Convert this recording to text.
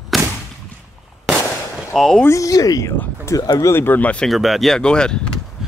Oh yeah. Dude, I really burned my finger bad. Yeah, go ahead.